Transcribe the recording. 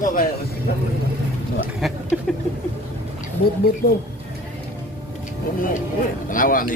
But-but mo. Tanawa ni.